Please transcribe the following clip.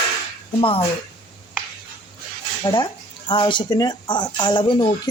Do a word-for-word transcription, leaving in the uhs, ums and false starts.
മാവ് ഇവിടെ ആവശ്യത്തിന് അളവ് നോക്കി.